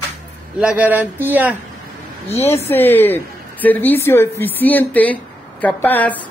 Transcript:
La garantía y ese servicio eficiente, capaz.